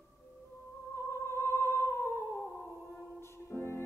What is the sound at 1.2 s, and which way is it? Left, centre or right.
Singing, left.